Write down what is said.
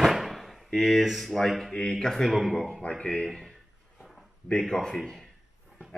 is like a cafe lungo, like a big coffee.